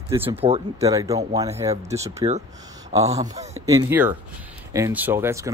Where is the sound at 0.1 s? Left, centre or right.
Centre.